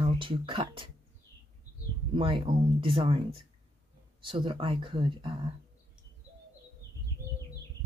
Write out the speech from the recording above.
How to cut my own designs so that I could.